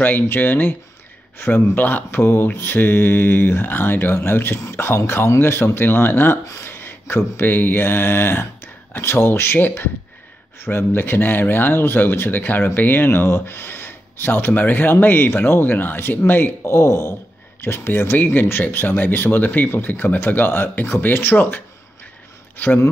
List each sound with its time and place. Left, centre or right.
0.0 s speech: left
6.6 s a sound: left
7.3 s speech: left
16.6 s speech: left